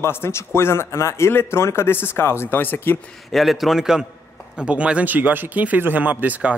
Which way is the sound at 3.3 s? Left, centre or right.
Centre.